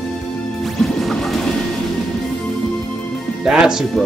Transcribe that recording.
That's super